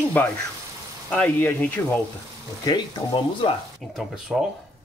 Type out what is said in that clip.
Embaixo. Aí a gente volta, ok? Então vamos lá. Então, pessoal,